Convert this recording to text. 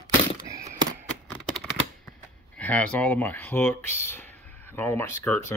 It has all of my hooks and all of my skirts in